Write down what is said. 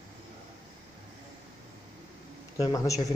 زي ما إحنا شايفين.